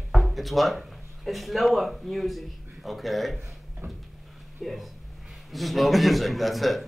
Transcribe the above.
It's what? A slower music. Okay. Yes. Slow music, that's it.